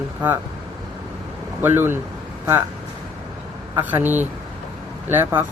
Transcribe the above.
พระวรุณ พระอัคนี และพระ